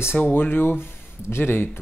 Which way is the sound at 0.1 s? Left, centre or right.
Left.